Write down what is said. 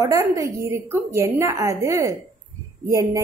தொடர்ந்து இருக்கும் என்ன அது? என்ன?